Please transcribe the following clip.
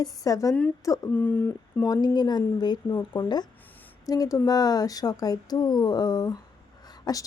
Seventh ಮಾರ್ನಿಂಗೇ ನಾನು wait ನೋಡಿಕೊಂಡೆ. ನನಗೆ ತುಂಬ ಶಾಕ್ ಆಯಿತು. ಅಷ್ಟು.